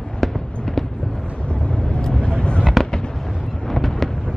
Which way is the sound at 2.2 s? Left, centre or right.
Left.